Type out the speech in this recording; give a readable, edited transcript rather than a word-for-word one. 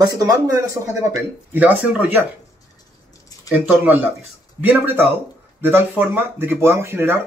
Vas a tomar una de las hojas de papel y la vas a enrollar en torno al lápiz, bien apretado, de tal forma de que podamos generar